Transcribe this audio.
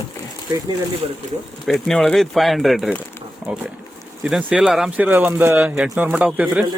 ಪೇಟ್ನಿದಲ್ಲಿ ಬರುತ್ತೆ ಇದು. ಪೇಟ್ನಿ ಒಳಗೆ ಇದು 500 ರೀ ಇದು. ಓಕೆ, ಇದನ್ನ ಸೇಲ್ ಆರಾಮ್ಸಿರ ಒಂದು 800 ಮಟ ಹೋಗ್ತೈತ್ರಿ.